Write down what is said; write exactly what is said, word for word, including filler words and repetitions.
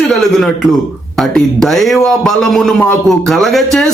కలుగునట్లు అటి దైవ బలమును మాకు కలగచే.